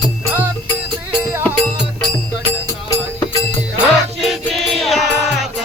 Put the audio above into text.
रक्षिसिया संकटकाळी. रक्षिसिया.